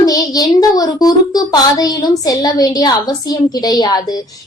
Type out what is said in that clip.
எந்த ஒரு குறுக்கு பாதையிலும் செல்ல வேண்டிய அவசியம் கிடையாது.